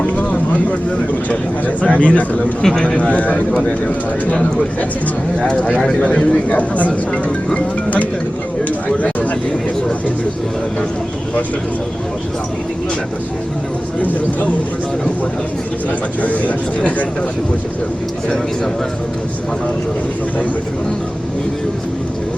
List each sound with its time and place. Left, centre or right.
0.0 s vehicle: left
1.3 s speech: left
2.6 s speech: centre
2.8 s speech: left
6.0 s speech: left
16.2 s speech: left